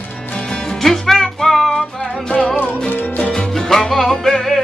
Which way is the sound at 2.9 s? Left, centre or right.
Left.